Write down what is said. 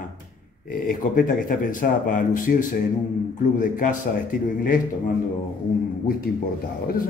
escopeta que está pensada para lucirse en un club de caza de estilo inglés tomando un whisky importado. Esta es